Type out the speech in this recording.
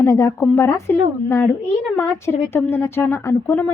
అనగా కుంభరాశిలో ఉన్నాడు. ఈయన మార్చి 29న చాలా అనుకూలమైన.